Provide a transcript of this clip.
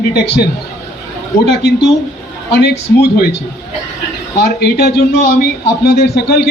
Detection ওটা কিন্তু অনেক স্মুথ হয়েছে। আর এটার জন্য আমি আপনাদের সকলকে।